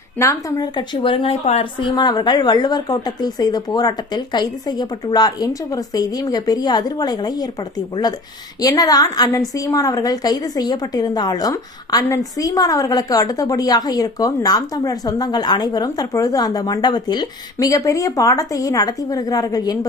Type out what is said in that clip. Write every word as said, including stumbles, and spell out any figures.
நாம் தமிழர் கட்சி ஒருங்கிணைப்பாளர் சீமான் அவர்கள் வள்ளுவர் கோட்டத்தில் செய்த போராட்டத்தில் கைது செய்யப்பட்டுள்ளார் என்ற ஒரு செய்தி மிகப்பெரிய அதிர்வலைகளை ஏற்படுத்தியுள்ளது. என்னதான் அண்ணன் சீமான் அவர்கள் கைது செய்யப்பட்டிருந்தாலும் அண்ணன் சீமான் அவர்களுக்கு அடுத்தபடியாக இருக்கும் நாம் தமிழர் சொந்தங்கள் அனைவரும் தற்பொழுது அந்த மண்டபத்தில் மிகப்பெரிய பாடத்தையே நடத்தி வருகிறார்கள் என்பது.